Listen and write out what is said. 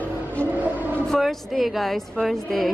First day, guys, first day.